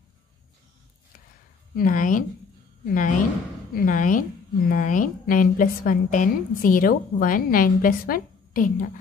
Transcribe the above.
9 9 9 9 9 plus 1 10 0 1 9 plus 1 10.